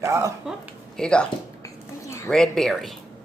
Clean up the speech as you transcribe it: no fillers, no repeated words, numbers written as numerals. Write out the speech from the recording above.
Go. Here you go. Red berry.